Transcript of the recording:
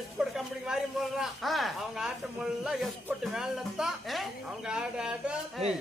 Export கம்பெனிக்கு வாரி போடுறான். அவங்க ஆட்டம் எல்லாம் எக்ஸ்போர்ட் வேலை தான். அவங்க ஆட ஆட.